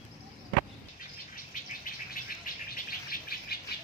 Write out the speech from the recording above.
(no speech)